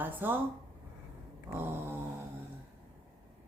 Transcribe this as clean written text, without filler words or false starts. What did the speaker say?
와서.